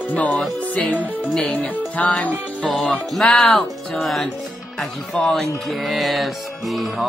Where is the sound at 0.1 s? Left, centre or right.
Left.